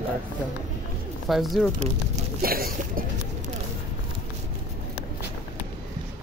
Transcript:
কার্ডটা 502।